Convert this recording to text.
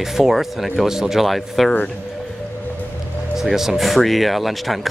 4th, and it goes till July 3rd. So they got some free lunchtime